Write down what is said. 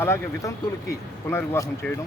అలాగే వితంతువులకి పునర్వివాహం చేయడం.